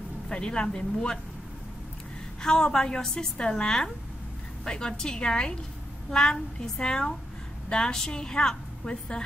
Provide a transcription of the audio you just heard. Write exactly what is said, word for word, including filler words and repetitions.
Phải đi làm về muộn. How about your sister Lan? Vậy còn chị gái Lan thì sao? Does she help with the